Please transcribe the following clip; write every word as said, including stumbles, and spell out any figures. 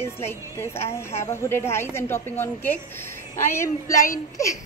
Is like this. I have a hooded eyes and topping on cake. I am blind.